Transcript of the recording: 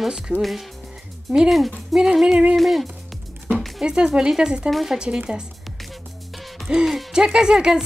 Cool. Miren, miren, miren, miren, miren. Estas bolitas están muy facheritas. Ya casi alcancé.